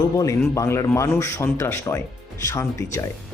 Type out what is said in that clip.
বলেন, বাংলার মানুষ সন্ত্রাস নয়, শান্তি চায়।